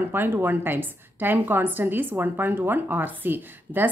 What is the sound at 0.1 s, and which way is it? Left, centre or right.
Speech, right.